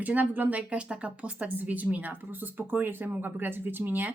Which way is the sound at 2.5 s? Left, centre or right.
Right.